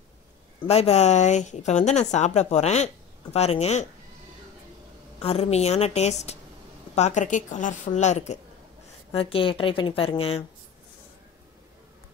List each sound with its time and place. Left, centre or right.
0.7 s speech: left
5.2 s a woman's voice: left